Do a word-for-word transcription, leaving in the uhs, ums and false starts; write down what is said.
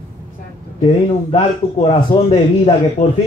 Quiere inundar tu corazón de vida, que por fin